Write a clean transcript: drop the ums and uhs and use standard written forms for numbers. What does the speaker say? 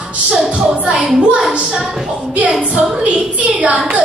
渗透在万山红遍、层林尽染的。